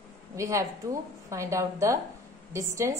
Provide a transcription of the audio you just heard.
We have to find out the distance.